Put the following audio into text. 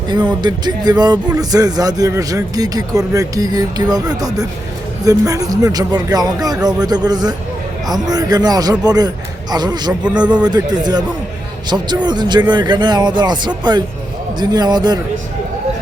ইমামউদ্দিন ঠিক যেভাবে বলেছে জাতীয় এভিয়েশন কী কী করবে, কী কী কীভাবে তাদের যে ম্যানেজমেন্ট সম্পর্কে আমাকে আগে অবহিত করেছে। আমরা এখানে আসার পরে আসলে সম্পূর্ণভাবে দেখতেছি এবং সবচেয়ে বড় জিনিস হলো এখানে আমাদের আশরাফ ভাই, যিনি আমাদের।